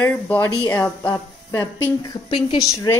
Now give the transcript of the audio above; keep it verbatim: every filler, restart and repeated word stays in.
Body, uh, uh, pink, pinkish red.